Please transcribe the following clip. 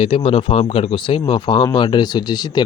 అయితే మన ఫామ్ కాడికి వస్తాయి. మా ఫామ్ అడ్రస్ వచ్చేసి.